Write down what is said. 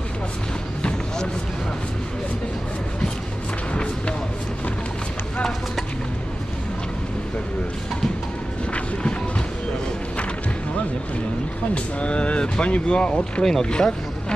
Pani była od hulajnogi, tak?